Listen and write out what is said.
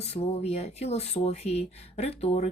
Богослов'я, філософії, риторики.